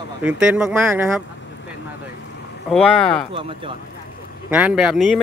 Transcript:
ตื่นเต้นมากๆนะครับ ตื่นเต้นมากเลย เพราะว่า ทัวร์มาจอด งานแบบนี้